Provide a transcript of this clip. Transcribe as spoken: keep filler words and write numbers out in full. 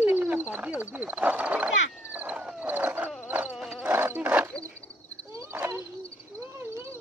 بیو بیو.